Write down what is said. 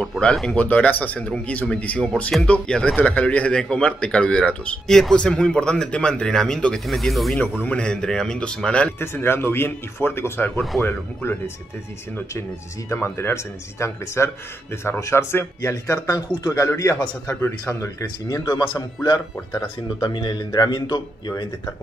Corporal. En cuanto a grasas, entre un 15 y un 25%, y el resto de las calorías que tenés que comer de carbohidratos. Y después es muy importante el tema de entrenamiento, que estés metiendo bien los volúmenes de entrenamiento semanal, estés entrenando bien y fuerte, cosa del cuerpo y a los músculos les estés diciendo, che, necesitan mantenerse, necesitan crecer, desarrollarse. Y al estar tan justo de calorías vas a estar priorizando el crecimiento de masa muscular por estar haciendo también el entrenamiento y obviamente estar